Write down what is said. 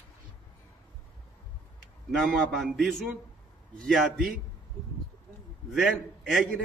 Να μου απαντήσουν γιατί δεν έγινε.